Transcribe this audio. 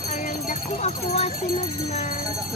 Arang dako ako asunod man.